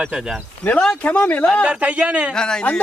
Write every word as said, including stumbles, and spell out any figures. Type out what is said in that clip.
પાંચ હજાર. મેલો ખેમા મેલો. અંદર થઈ ગયા ને? ના ના.